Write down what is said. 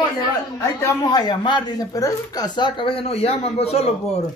Ahí te vamos a llamar, dicen, pero es un casaca, a veces no llaman, vos solo por...